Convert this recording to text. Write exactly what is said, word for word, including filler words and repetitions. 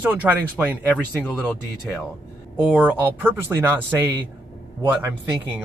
Don't try to explain every single little detail, or I'll purposely not say what I'm thinking.